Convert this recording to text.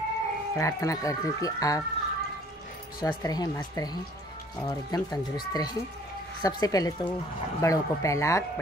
प्रार्थना करती हूँ कि आप स्वस्थ रहें, मस्त रहें और एकदम तंदुरुस्त रहें। सबसे पहले तो बड़ों को पहलाग।